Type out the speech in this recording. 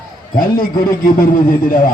கள்ளி கொடிக்கு பெருமை சேர்த்திடவா?